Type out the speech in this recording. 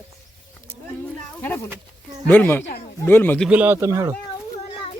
ડોલમાં ડોલમાં પેલા તમે હેડો.